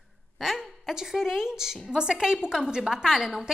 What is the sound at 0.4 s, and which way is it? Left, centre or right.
A woman's voice, centre.